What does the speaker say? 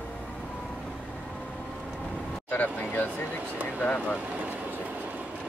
Bu taraftan gelseydik şehir daha farklı gözükecekti.